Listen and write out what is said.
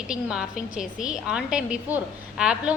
Editing, morphing చేసి on time before యాప్లో.